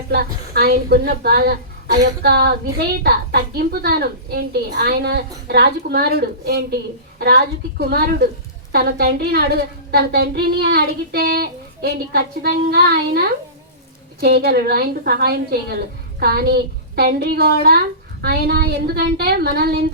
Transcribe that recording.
పట్ల ఆయనకున్న బాధ, ఆ యొక్క విధేయత, తగ్గింపుతనం ఏంటి, ఆయన రాజకుమారుడు ఏంటి, రాజుకి కుమారుడు, తన తండ్రిని అడిగితే ఏంటి ఖచ్చితంగా ఆయన చేయగలడు, ఆయనకు సహాయం చేయగలడు. కానీ తండ్రి కూడా ఆయన ఎందుకంటే మనల్ని.